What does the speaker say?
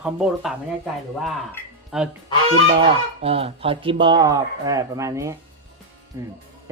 Combo หรือเปล่าไม่แน่ใจหรือว่า gimbal ถอด gimbal ออกประมาณนี้